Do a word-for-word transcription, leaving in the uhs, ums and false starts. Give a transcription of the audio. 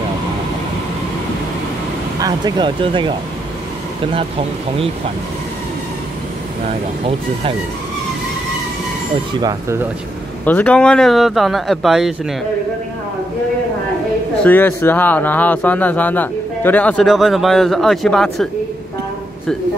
啊，这个就是这个，跟它同同一款的，那个猴子泰武，二七八，这是二七。我是刚刚列车长的一百一十年四月十号，然后双站双站，九点二十六分，什么就是二七八次，是。